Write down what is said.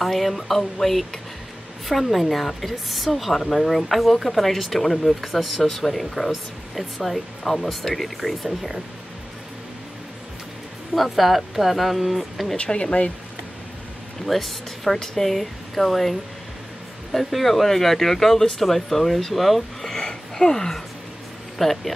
I am awake from my nap. It is so hot in my room. I woke up and I just didn't want to move because I was so sweaty and gross. It's like almost 30 degrees in here. Love that, but I'm gonna try to get my list for today going. I figure out what I gotta do. I got a list on my phone as well. But yeah.